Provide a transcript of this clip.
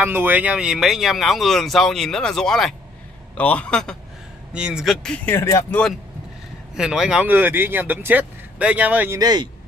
Lùi anh em nhìn mấy anh em ngáo ngơ đằng sau nhìn rất là rõ này. Đó. Nhìn cực kỳ là đẹp luôn. Nói ngáo ngơ tí anh em đấm chết. Đây anh em ơi, nhìn đi.